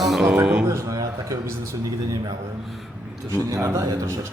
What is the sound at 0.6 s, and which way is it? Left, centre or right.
Speech, right.